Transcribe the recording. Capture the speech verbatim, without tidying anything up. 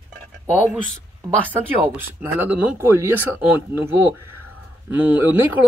Ovos, bastante ovos. Na realidade eu não colhi essa ontem, não vou, não, eu nem coloquei.